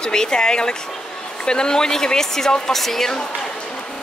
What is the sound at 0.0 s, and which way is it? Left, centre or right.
A woman's voice, centre.